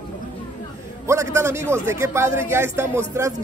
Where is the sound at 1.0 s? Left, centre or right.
Centre.